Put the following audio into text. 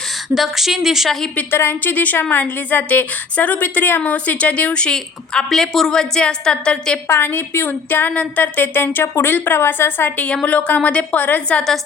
दक्षिण दिशा ही पितरांची दिशा मानली जाते. सर्वपित्री अमावस्येच्या दिवशी आपले पूर्वज जे असतात तर ते पाणी पिऊन त्यानंतर ते त्यांच्या पुढील प्रवासासाठी यमलोकामध्ये परत जात असतात.